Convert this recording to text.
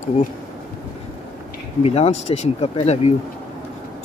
को मिलान स्टेशन का पहला व्यू।